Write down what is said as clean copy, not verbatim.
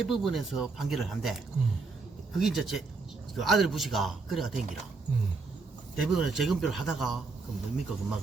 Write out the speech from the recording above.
대법원에서 판결을 한대. 그게 이제 그 아들 부시가 그래가 된 기라. 대법원에서 재검표를 하다가 그 뭡니까?